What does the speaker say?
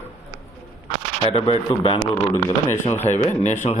Hyderabad to Bengaluru road ఉంది కదా, national highway.